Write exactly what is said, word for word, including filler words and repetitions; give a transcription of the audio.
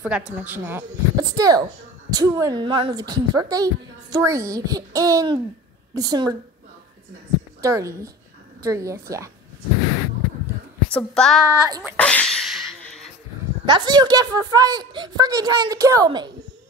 Forgot to mention that. But still, two in Martin Luther King's birthday, three in December thirtieth, thirtieth, yeah. So bye. That's what you get for fight, freaking trying to kill me.